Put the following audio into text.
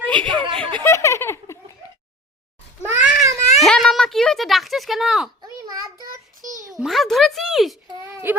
হ্যাঁ মামা, কি হয়েছে, ডাকছিস কেন? আমি মাছ ধরছি। মাছ ধরেছিস? এই।